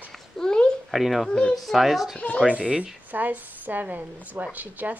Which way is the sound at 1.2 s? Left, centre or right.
Centre.